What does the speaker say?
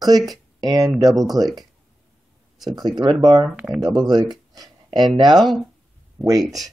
Click and double click. So click the red bar and double click. And now, wait.